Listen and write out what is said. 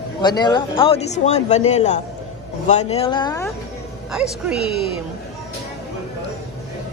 Vanilla? Oh, this one, vanilla. Vanilla ice cream.